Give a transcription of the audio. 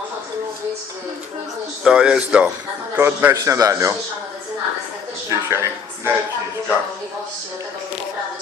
To jest to. Kot na śniadaniu. Dzisiaj leciczka.